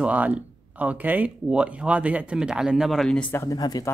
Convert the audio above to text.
السؤال، okay، وهذا يعتمد على النبرة اللي نستخدمها في.